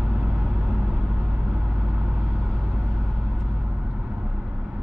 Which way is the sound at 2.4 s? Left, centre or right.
Centre.